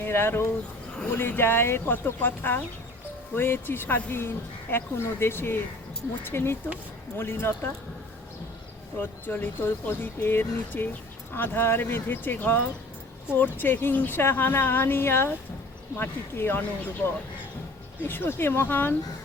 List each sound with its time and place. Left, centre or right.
0.0 s a woman's voice: left
9.0 s a woman's voice: left